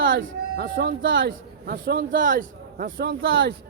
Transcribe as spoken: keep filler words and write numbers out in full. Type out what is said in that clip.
পাঁচশো পঞ্চাশ, পাঁচশো পঞ্চাশ, পাঁচশো পঞ্চাশ।